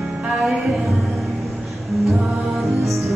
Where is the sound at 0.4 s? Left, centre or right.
Centre.